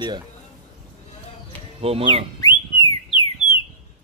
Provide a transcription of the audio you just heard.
Ali, ó. Romã.